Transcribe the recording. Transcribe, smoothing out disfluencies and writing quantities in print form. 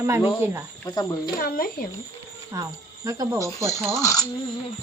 ทำไมไม่กินล่ะ ไม่ต้องมือ ยังไม่เห็น อ้าวแล้วก็บอกว่าปวดท้อง อืม